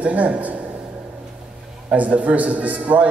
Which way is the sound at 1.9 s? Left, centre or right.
Right.